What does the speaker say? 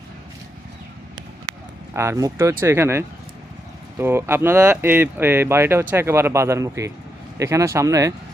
আর মুখটা হচ্ছে এখানে। তো আপনারা এই বাড়িটা হচ্ছে একেবারে বাজারমুখী। এখানে সামনে।